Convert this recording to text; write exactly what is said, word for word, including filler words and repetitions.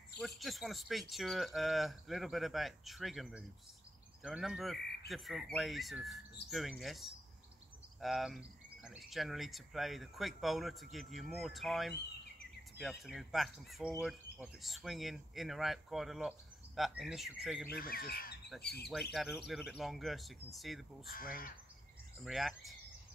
So I just want to speak to you a, a little bit about trigger moves. There are a number of different ways of doing this, um, and it's generally to play the quick bowler to give you more time to be able to move back and forward, or if it's swinging in or out quite a lot, that initial trigger movement just lets you wait that a little bit longer so you can see the ball swing and react.